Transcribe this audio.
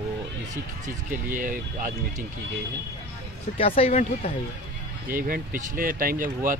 तो इसी चीज़ के लिए आज मीटिंग की गई है। तो कैसा इवेंट होता है ये? ये इवेंट पिछले टाइम जब हुआ।